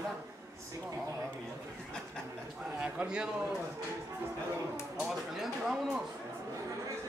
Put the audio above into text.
No, da miedo. Ah, ¿cuál miedo? Aguascalientes, vámonos.